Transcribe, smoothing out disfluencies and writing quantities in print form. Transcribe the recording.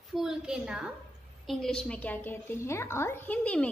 फूल के नाम इंग्लिश में क्या कहते हैं और हिंदी में।